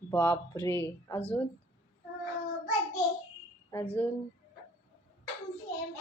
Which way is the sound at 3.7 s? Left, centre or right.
Centre.